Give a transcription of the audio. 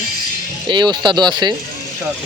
এই ওস্তাদও আছে।